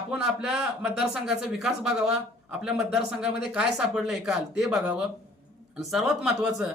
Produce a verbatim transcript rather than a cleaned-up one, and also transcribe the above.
आपण आपल्या मतदारसंघाचा विकास बघावा, आपल्या मतदारसंघामध्ये काय सापडलंय काल ते बघावं आणि सर्वात महत्वाचं.